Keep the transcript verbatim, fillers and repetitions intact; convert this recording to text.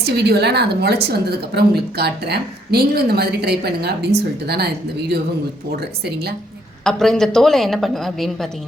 Next வீடியோவில் நான் அதை முளைச்சி வந்ததுக்கப்புறம் உங்களுக்கு காட்டுறேன். நீங்களும் இந்த மாதிரி ட்ரை பண்ணுங்க அப்படின்னு சொல்லிட்டு தான் நான் இந்த வீடியோவை உங்களுக்கு போடுறேன், சரிங்களா? அப்புறம் இந்த தோலை என்ன பண்ணுவேன் அப்படின்னு பார்த்தீங்கன்னா.